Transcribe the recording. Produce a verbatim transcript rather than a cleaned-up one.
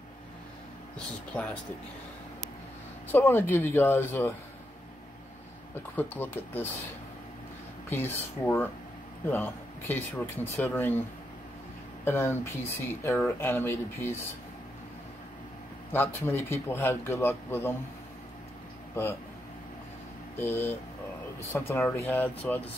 This is plastic. So I want to give you guys a, a quick look at this piece for, you know, in case you were considering an N P C era animated piece. Not too many people had good luck with them, but it, uh, it was something I already had, so I just